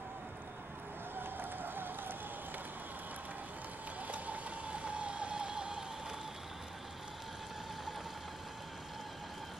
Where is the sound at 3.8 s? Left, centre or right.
Right; by 6.2 s centre.